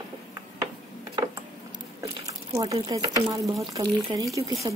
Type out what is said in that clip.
Water का इस्तेमाल बहुत कम ही करें क्योंकि सब।